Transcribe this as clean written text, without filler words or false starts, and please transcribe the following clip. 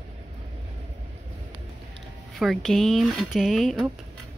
For game day. Oh.